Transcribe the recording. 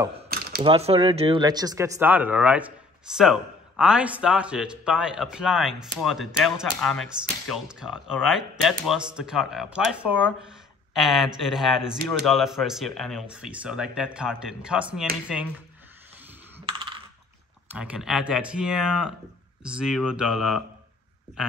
Without further ado, let's just get started, all right? So I started by applying for the Delta Amex Gold Card, all right? That was the card I applied for, and it had a $0 first year annual fee. So like that card didn't cost me anything. I can add that here, $0.